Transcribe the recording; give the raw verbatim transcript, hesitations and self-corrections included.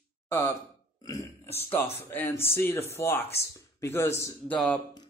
uh, stuff and see the flocks, because the